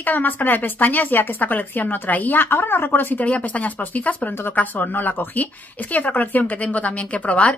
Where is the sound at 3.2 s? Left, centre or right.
Left.